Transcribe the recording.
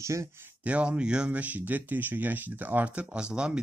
için devamlı yön ve şiddet değişiyor. Yani şiddeti artıp azalan bir